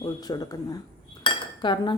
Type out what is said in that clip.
ഒഴിച്ചു കൊടുക്കുന്നത്. കാരണം